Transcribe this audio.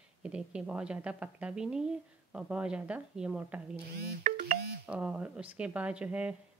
ये देखिए बहुत ज़्यादा पतला भी नहीं है और बहुत ज़्यादा ये मोटा भी नहीं है। और उसके बाद जो है।